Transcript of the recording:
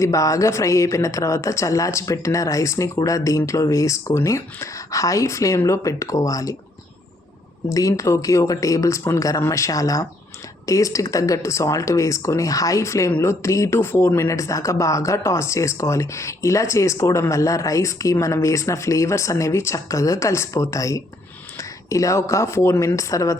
ఇది బాగా ఫ్రై అయిపోయిన తర్వాత చల్లార్చి పెట్టిన రైస్ని కూడా దీంట్లో వేసుకొని హై ఫ్లేమ్లో పెట్టుకోవాలి. దీంట్లోకి ఒక టేబుల్ స్పూన్ గరం మసాలా, టేస్ట్కి తగ్గట్టు సాల్ట్ వేసుకొని హై ఫ్లేమ్లో 3 to 4 minutes దాకా బాగా టాస్ చేసుకోవాలి. ఇలా చేసుకోవడం వల్ల రైస్కి మనం వేసిన ఫ్లేవర్స్ అనేవి చక్కగా కలిసిపోతాయి. ఇలా ఒక 4 మినిట్స్ తర్వాత.